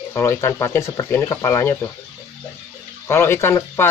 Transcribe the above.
Kalau ikan patin seperti ini kepalanya tuh. Kalau ikan